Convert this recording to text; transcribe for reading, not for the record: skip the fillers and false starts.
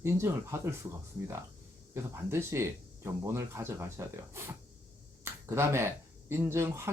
인증을 받을 수가 없습니다. 그래서 반드시 견본을 가져가셔야 돼요. 그 다음에 인증